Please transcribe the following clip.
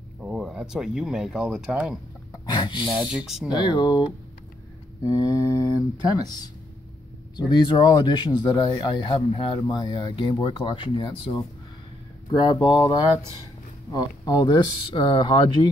Oh, that's what you make all the time. Magic Snow. Heyo. And tennis. So these are all editions that I haven't had in my Game Boy collection yet. So grab all that, all this Hagi.